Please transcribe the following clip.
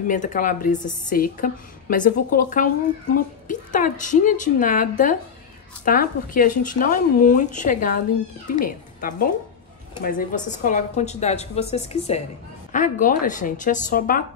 Pimenta calabresa seca, mas eu vou colocar uma pitadinha de nada, tá? Porque a gente não é muito chegado em pimenta, tá bom? Mas aí vocês colocam a quantidade que vocês quiserem. Agora, gente, é só bater.